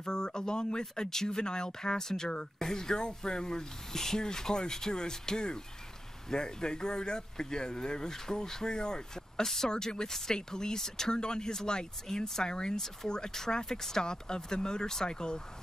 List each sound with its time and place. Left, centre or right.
0.0 s speech: left
12.7 s speech: centre
14.0 s speech: left